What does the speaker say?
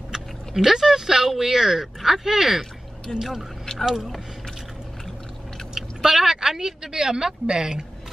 This is so weird. I can't. I will. But I need it to be a mukbang.